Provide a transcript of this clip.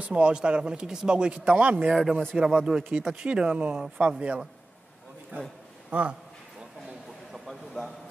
Se meu áudio tá gravando aqui, que esse bagulho aqui tá uma merda, mano. Esse gravador aqui tá tirando a favela. Aí. Ah. Coloca a mão um pouquinho só pra ajudar.